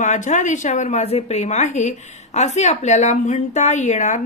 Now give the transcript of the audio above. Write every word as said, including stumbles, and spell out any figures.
माझ्या देशावर माझे प्रेम आहे असे आपल्याला म्हणता येणार.